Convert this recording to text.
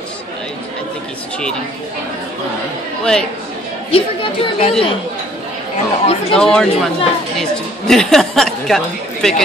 I think he's cheating. Wait. You forgot to remove it. The orange one needs to got pick.